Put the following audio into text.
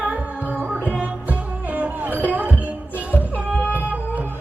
รักแน่รักจริงจริงแท้